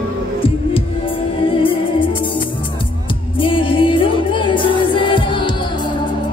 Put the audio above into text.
यही रुक जा जरा।